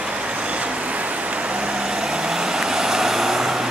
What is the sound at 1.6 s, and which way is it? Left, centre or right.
Vehicle, centre.